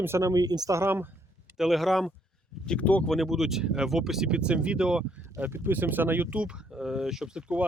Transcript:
На мій інстаграм, телеграм, тікток, вони будуть в описі під цим відео. Підписуємося на YouTube, щоб слідкувати.